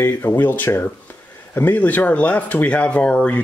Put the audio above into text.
A wheelchair. Immediately to our left, we have our